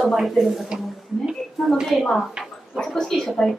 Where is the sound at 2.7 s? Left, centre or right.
Centre.